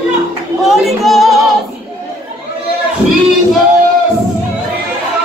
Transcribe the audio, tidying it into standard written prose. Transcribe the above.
Holy Ghost. Jesus.